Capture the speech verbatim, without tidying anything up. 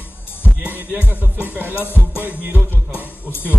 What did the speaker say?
ये इंडिया का सबसे पहला सुपर हीरो जो था उसके।